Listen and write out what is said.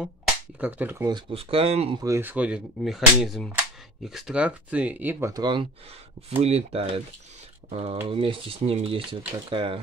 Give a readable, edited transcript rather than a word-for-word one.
И как только мы спускаем, происходит механизм экстракции, и патрон вылетает. Вместе с ним есть вот такая.